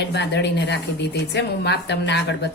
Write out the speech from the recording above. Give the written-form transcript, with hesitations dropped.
સાઈડમાં દળીને રાખી દીધી છે. હું માપ તમને આગળ.